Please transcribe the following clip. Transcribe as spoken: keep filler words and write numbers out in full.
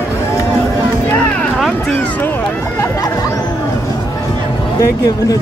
I'm too short. They're giving it.